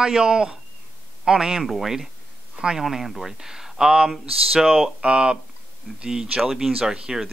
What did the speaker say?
Hi y'all on Android. Hi on Android. The jelly beans are here.